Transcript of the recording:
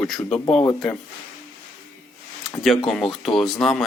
Хочу додати. Дякуємо, хто з нами.